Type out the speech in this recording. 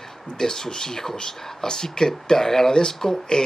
de sus hijos. Así que te agradezco.